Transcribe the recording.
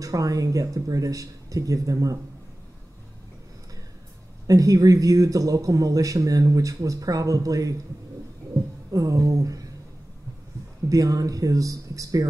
Try and get the British to give them up. And he reviewed the local militiamen, which was probably beyond his experience.